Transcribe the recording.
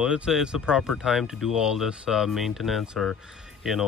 It's a proper time to do all this maintenance, or